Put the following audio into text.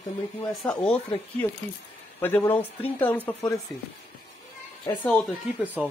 Também tem essa outra aqui, ó, que vai demorar uns 30 anos para florescer. Essa outra aqui, pessoal,